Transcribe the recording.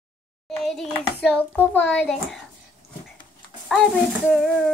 It's so funny. I'm Mr.